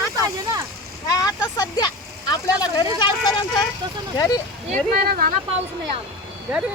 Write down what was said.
पाहिजे ना. काय आता सध्या आपल्याला घरी जाईपर्यंत घरी एक महिना झाला पाऊस नाही आला. घरी.